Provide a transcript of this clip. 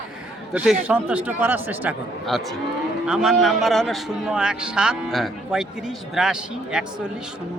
তো ঠিক। সন্তুষ্ট করার চেষ্টা করব। আচ্ছা। আমার নাম্বার হলো 017 35 82 41 0।